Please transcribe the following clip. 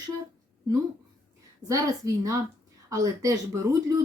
Ну, зараз війна, але теж беруть люди.